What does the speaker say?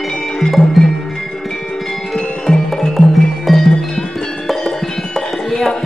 Ya.